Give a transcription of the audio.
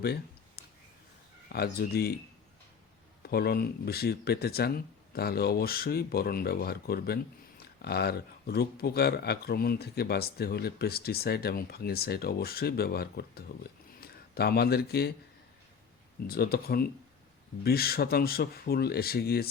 আর যদি ফলন বেশি পেতে চান তাহলে অবশ্যই বোরন ব্যবহার করবেন। আর রোগ পোকার আক্রমণ থেকে বাঁচতে হলে পেস্টিসাইড এবং ফাঙ্গিসাইড অবশ্যই ব্যবহার করতে হবে। তা আমাদেরকে যতক্ষণ 20% ফুল এসে গিয়েছে।